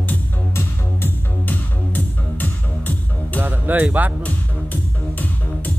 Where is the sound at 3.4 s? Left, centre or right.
Right.